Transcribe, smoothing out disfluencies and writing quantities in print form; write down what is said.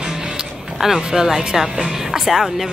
I don't feel like shopping. I said I'll never.